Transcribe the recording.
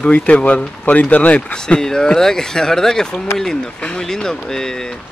Tuviste por internet. Sí, la verdad que fue muy lindo, fue muy lindo.